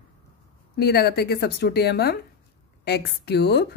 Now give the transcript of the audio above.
ഇനി ഇതകത്തേക്ക് സബ്സ്റ്റിറ്റ്യൂട്ട് ചെയ്യുമ്പം X cube.